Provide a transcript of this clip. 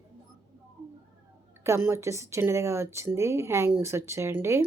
Gum వచ్చేసి చిన్నదిగా వచ్చింది, హ్యాంగింగ్స్ వచ్చాయండి.